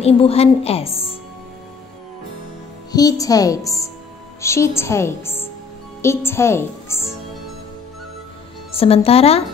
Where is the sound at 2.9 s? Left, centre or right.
Centre.